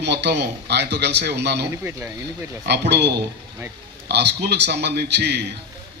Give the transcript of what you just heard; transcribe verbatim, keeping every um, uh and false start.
మొత్తం ఆయనతో కలిసే ఉన్నాను. అప్పుడు ఆ స్కూల్కి సంబంధించి.